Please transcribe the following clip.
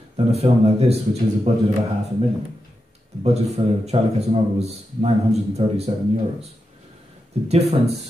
Than a film like this, which has a budget of a half a million. The budget for Charlie Casanova was 937 euros. The difference